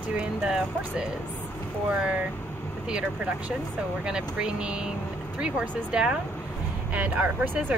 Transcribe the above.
Doing the horses for the theater production. So we're going to bring 3 horses down, and our horses are